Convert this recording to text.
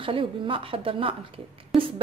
نخليه بما حضرنا الكيك. بالنسبة.